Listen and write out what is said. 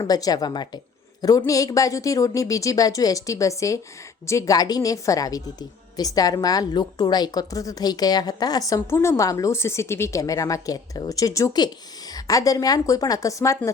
બચાવવા માટે રોડની એક બાજુથી રોડની બીજી બાજુ એસટી બસે જે ગાડીને ફરાવી દીધી. વિસ્તારમાં લોકટોળા એકત્રિત થઈ ગયા હતા. આ સંપૂર્ણ મામલો સીસીટીવી કેમેરામાં કેદ થયો છે. જો કે આ દરમિયાન કોઈ પણ અકસ્માત.